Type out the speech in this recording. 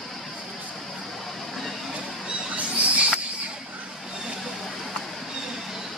(no speech)